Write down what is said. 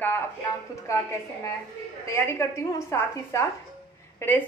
का अपना खुद का कैसे मैं तैयारी करती हूँ, साथ ही साथ।